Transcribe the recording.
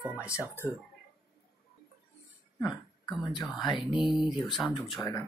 For myself too。啊，咁樣就係呢條三重菜啦。